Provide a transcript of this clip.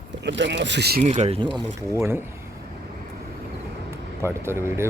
എന്നിട്ട് നമ്മളെ ഫിഷിങ് കഴിഞ്ഞു, നമ്മൾ പോവാണ്. അപ്പോൾ അടുത്തൊരു വീഡിയോ.